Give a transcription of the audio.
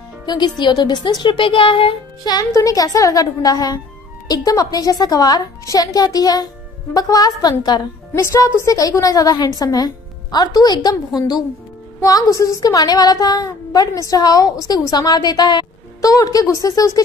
क्योंकि सीईओ तो business trip पे गया है। शैन, तूने कैसा लड़का ढूंढा है, एकदम अपने जैसा गवार। शैन कहती है, बकवास बंद कर, मिस्टर हाओ तुझसे कई गुना ज्यादा हैंडसम है और तू एकदम भोंदू। वांग गुस्से से उसके मारने वाला था, but mister how उसके गुस्सा मार देता है, तो वो उठ के गुस्से से उसके